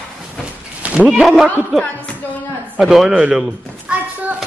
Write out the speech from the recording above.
Bulut vallahi kutu. Bir tanesiyle oyna hadi. Hadi oyna öyle oğlum. Açıl.